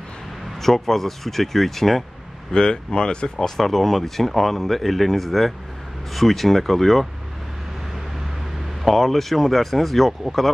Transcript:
Çok fazla su çekiyor içine ve maalesef astar da olmadığı için anında elleriniz de su içinde kalıyor. Ağırlaşıyor mu derseniz yok, o kadar.